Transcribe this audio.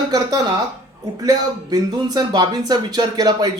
करताना कुठल्या बिंदूंचा आणि बाबींचा विचार केला पाहिजे?